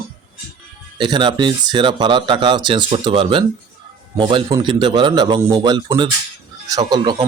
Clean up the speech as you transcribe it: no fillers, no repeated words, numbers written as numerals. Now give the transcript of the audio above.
এখানে আপনি সেরা ফাড়া টাকা চেঞ্জ করতে পারবেন, মোবাইল ফোন কিনতে পারেন এবং মোবাইল ফোনের সকল রকম।